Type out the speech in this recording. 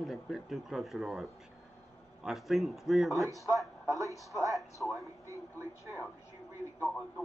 A bit too close to the ropes. I think Rhea At least for that time, it didn't glitch out, because you really got annoyed.